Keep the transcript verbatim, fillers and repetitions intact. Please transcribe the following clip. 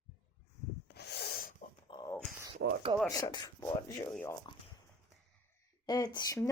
Of arkadaşlar, bu acıyor ya. Evet, şimdi.